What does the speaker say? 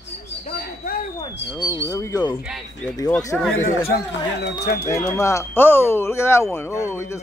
Oh, there we go. We got the auction over here. Chunky, yellow chunky. Laying them out. Oh, look at that one. Oh, he just